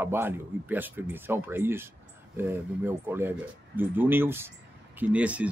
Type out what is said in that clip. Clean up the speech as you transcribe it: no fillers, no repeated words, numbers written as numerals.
Trabalho, e peço permissão para isso, do meu colega Dudu News, que nesses